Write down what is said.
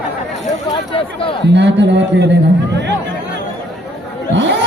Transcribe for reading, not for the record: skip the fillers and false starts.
నాకు అలవాట్లేదు.